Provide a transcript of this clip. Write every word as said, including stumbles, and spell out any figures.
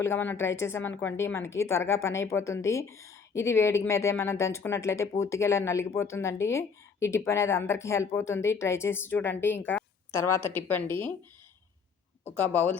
మనం ట్రై చేసామనుకోండి, మనకి త్వరగా పని అయిపోతుంది. ఇది వేడికి మీదే మనం దంచుకున్నట్లయితే పూర్తిగా ఇలా నలిగిపోతుందండి. ఈ టిప్ అనేది అందరికీ హెల్ప్ అవుతుంది, ట్రై చేసి చూడండి. ఇంకా తర్వాత టిప్ అండి, ఒక బౌల్.